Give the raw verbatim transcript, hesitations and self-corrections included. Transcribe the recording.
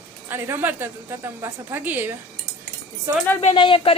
અને રમાડતા હતા, તમે પાછા ભાગી આવ્યા. સોનલબેન અહીંયા.